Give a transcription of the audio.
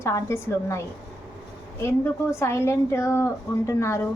ఛాన్సెస్లు ఉన్నాయి. ఎందుకు సైలెంట్ ఉంటున్నారు?